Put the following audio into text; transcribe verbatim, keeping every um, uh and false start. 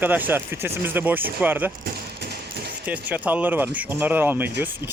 Arkadaşlar, vitesimizde boşluk vardı. Vites çatalları varmış. Onları da almaya gidiyoruz.